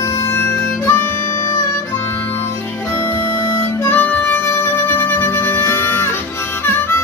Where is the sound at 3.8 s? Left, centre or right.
Left.